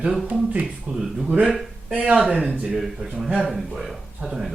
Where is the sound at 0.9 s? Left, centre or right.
Centre.